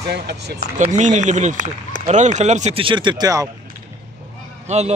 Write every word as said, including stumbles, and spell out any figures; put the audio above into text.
زي ما حد شبشب. طب مين اللي بلبسه؟ الراجل كان لابس التيشيرت بتاعه. الله.